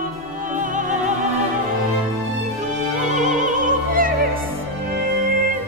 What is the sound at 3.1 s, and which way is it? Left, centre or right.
Opera, right.